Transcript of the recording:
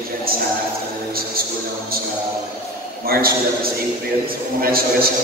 Dyan sa after sa school naman sa March, so that is April. So kung sa West.